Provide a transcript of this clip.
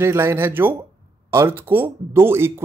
Line है जो अर्थ को दो इक्वल।